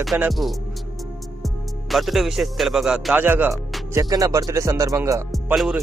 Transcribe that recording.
జక్కన్నకు birthday wishes తెలపగా, తాజాగా Jakkanna birthday సందర్భంగా పలువురు.